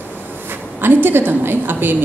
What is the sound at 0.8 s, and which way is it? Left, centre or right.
A woman's voice, right.